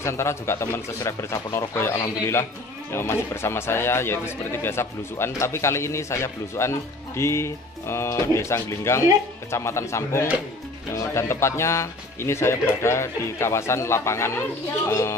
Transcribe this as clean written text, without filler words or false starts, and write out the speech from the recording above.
Nusantara juga teman subscriber Ponorogo ya, alhamdulillah ya, masih bersama saya, yaitu seperti biasa blusukan. Tapi kali ini saya blusukan di Desa Glinggang, Kecamatan Sampung, dan tepatnya ini saya berada di kawasan lapangan.